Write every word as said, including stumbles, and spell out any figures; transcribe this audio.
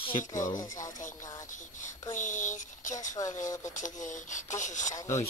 Shiplo. Please let us have technology. Please, just for a little bit today. This is Sunday. Oh,